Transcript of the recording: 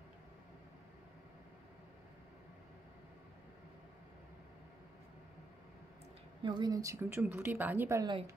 여기는 지금 좀 물이 많이 발라.